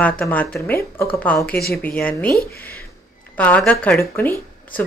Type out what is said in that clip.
తర్వాత మాత్రమే ఒక పావు కేజీ బియ్యాన్ని బాగా కడుక్కుని.